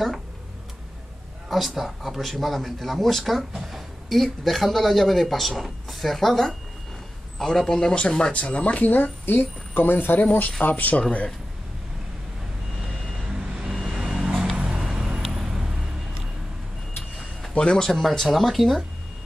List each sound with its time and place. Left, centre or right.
1.5 s a man's voice: centre
8.3 s speech: left
8.9 s a woman's voice: left
10.4 s speech: left
12.8 s vehicle: centre
17.6 s a man's voice: centre
17.8 s speech: centre